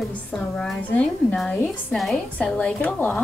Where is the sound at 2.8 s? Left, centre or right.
Left.